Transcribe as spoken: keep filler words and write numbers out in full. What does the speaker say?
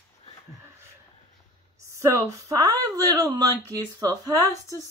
So five little monkeys fell fast asleep.